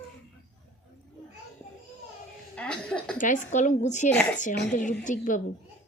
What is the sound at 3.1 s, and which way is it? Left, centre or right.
A woman's voice, left.